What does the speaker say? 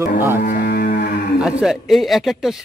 আচ্ছা আচ্ছা, এই এক একটা।